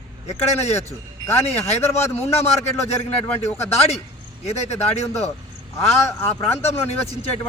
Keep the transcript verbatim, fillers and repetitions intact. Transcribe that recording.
ఎక్కడైనా చేయొచ్చు. కానీ హైదరాబాద్ ముండా మార్కెట్లో జరిగినటువంటి ఒక దాడి ఏదైతే దాడి ఉందో ఆ ఆ ప్రాంతంలో నివసించేటువంటి.